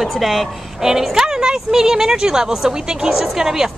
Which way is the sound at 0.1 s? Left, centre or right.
Centre.